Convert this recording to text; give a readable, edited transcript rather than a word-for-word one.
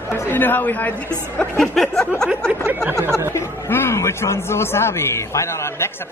You know how we hide this? Which one's the wasabi? Find out on next episode.